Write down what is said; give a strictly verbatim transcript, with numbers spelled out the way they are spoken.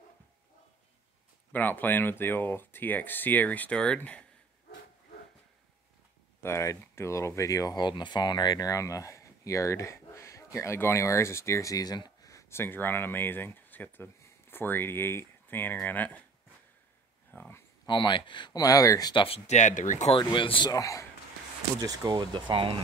Been out playing with the old T X C I restored. Thought I'd do a little video holding the phone riding around the yard. Can't really go anywhere, it's deer season. This thing's running amazing. It's got the four eighty-eight fanner in it. Um, all my all my other stuff's dead to record with, so we'll just go with the phone.